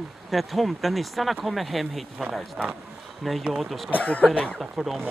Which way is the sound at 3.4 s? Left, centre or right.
Centre.